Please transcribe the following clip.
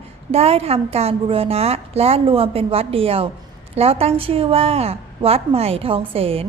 ได้ทำการบูรณะและรวมเป็นวัดเดียว แล้วตั้งชื่อว่า วัดใหม่ทองเสน